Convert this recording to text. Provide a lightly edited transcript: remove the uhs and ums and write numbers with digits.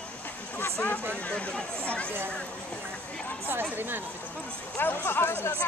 You can see the bundle. Yeah. Sorry, I said he might not be done.